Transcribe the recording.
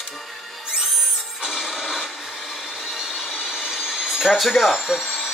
It's catching up.